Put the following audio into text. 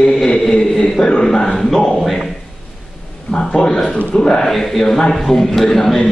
E quello rimane un nome, ma poi la struttura è ormai completamente.